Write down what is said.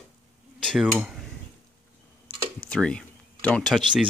2, 3. Don't touch these.